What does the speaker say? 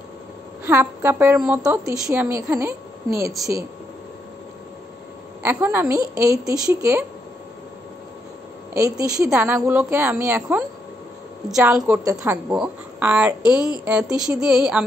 Half কাপের মতো তিসি আমি এখানে নিয়েছি। এখন আমি এই তিসি দানাগুলোকে আমি এখন জাল করতে থাকব। আর এই তিসি দিয়েই আমি